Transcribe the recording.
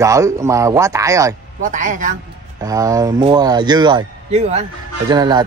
Gỡ mà quá tải rồi. Quá tải là sao? Mua dư rồi. Dư hả? Cho nên là.